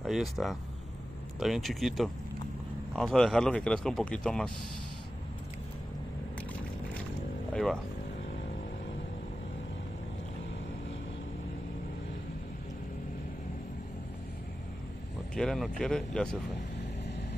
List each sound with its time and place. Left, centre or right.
0.0 s speech: centre
7.5 s speech: centre
15.3 s speech: centre